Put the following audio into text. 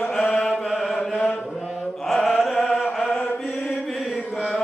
أبدا على حبيبك.